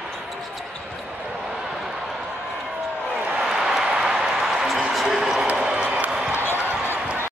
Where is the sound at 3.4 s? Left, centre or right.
Centre.